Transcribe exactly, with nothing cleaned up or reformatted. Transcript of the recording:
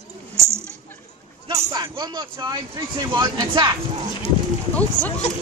Not bad. One more time. Three, two, one, attack. Oh,